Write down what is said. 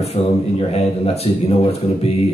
Film in your head, and that's it. You know what it's going to be.